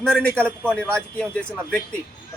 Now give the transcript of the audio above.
అందరినీ కలుపుకొని రాజకీయం చేసిన వ్యక్తి.